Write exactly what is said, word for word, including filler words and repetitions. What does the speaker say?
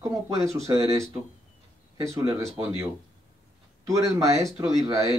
¿Cómo puede suceder esto? Jesús le respondió: Tú eres maestro de Israel.